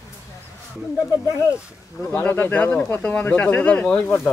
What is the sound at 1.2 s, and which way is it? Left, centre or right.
Speech, left.